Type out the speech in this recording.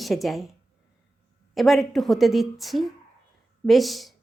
যায়। এবার একটু হতে দিচ্ছি। বেশ।